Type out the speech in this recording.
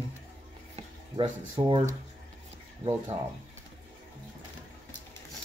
Rusted Sword, Rotom.